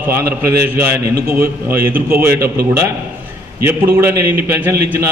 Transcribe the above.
ఆంధ్రప్రదేశ్గా ఆయన ఎదుర్కోబోయేటప్పుడు కూడా ఎప్పుడు కూడా నేను ఇన్ని పెన్షన్లు ఇచ్చినా.